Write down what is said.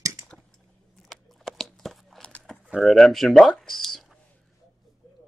Redemption box.